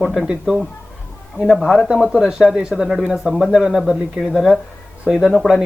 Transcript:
Important ಇತ್ತು. ಇನ್ನು ಭಾರತ ಮತ್ತು ರಷ್ಯಾ ದೇಶದ ನಡುವಿನ ಸಂಬಂಧಗಳನ್ನು ಬರ್ಲಿಕ್ಕೆ ಕೇಳಿದ್ದಾರೆ. ಸೊ ಇದನ್ನು ಕೂಡ.